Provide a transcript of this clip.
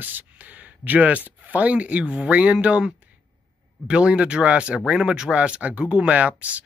Just find a random billing address, a random address on Google Maps.